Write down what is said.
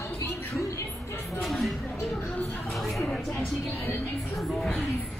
Wie cool ist das denn? Du bekommst auf ausgewählte Artikel einen Exklusivpreis.